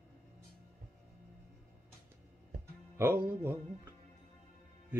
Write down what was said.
All I want.